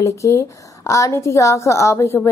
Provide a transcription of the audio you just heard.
அநீதியாக அமையும்.